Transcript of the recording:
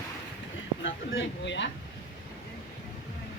Naku, Kuya?